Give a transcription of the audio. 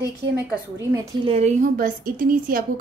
देखिए मैं कसूरी मेथी ले रही हूँ, बस इतनी सी आपको।